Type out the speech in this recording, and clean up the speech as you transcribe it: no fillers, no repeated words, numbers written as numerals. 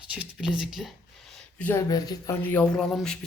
Çift bilezikli. Güzel bir erkek. Daha önce yavrulamış bir